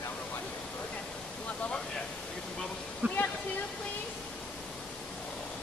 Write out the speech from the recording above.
Okay. You want bubbles? Oh, yeah. Can I get some bubbles? We have two, please.